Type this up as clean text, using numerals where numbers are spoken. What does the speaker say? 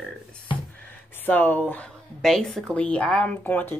So basically, I'm going to